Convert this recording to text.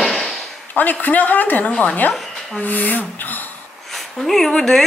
아니 그냥 하면 되는 거 아니야? 아니에요. 아니 이거 내.